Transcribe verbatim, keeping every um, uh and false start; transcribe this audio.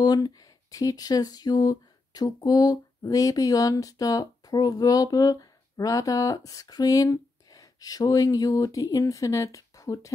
Teaches you to go way beyond the proverbial radar screen, showing you the infinite potential.